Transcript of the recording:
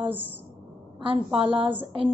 And Palas.